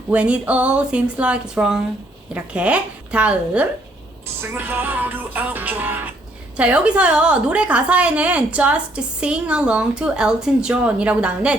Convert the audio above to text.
When it all seems like it's wrong. 이렇게. 다음. Sing along to Elton John. 자, 여기서요. 노래 가사에는 just sing along to Elton John 이라고 나오는데.